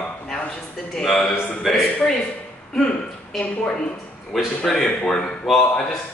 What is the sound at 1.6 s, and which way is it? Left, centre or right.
Speech, centre.